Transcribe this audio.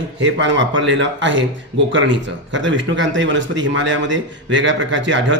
हे पान वापरलेलं आहे गोकर्णीचं. खरं तर विष्णुकांत ही वनस्पती हिमालयामध्ये वेगळ्या प्रकारची आढळते.